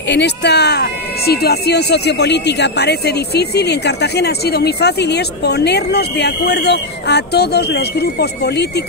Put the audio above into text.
En esta situación sociopolítica parece difícil y en Cartagena ha sido muy fácil, y es ponernos de acuerdo a todos los grupos políticos.